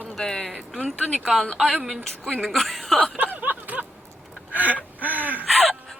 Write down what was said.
근데 눈 뜨니까 아이언맨 죽고 있는 거야.